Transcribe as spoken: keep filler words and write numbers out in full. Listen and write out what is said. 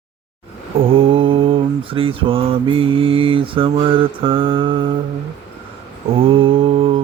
Om Shri Swami Samarth. Om.